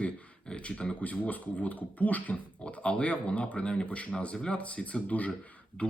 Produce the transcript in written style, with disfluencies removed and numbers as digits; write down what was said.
Чи там якусь водку Пушкін, от, але вона принаймні починає з'являтися, і це дуже.